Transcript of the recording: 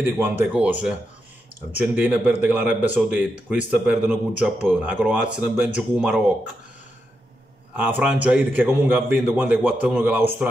Vedi quante cose. Argentina perde con l'Arabia Saudita, questa perdono con il Giappone, la Croazia non vince con il Marocco, la Francia che comunque ha vinto quando è 4-1 con l'Australia.